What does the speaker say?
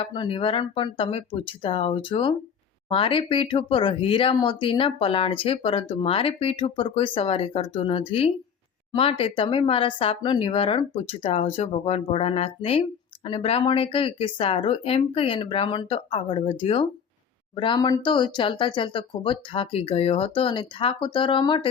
આપનું નિવારણ પણ તમે પૂછતા આવો છો. મારે પીઠ ઉપર હીરા મોતીના પલાણ છે, પરંતુ મારે પીઠ ઉપર કોઈ સવારી કરતું નથી, માટે તમે મારા સાપનું નિવારણ પૂછતા આવો છો ભગવાન ભોળાનાથને. અને બ્રાહ્મણે કહ્યું કે સારું, એમ કહી અને બ્રાહ્મણ તો આગળ વધ્યો. બ્રાહ્મણ તો ચાલતા ચાલતા ખૂબ જ થાકી ગયો હતો અને થાક ઉતારવા માટે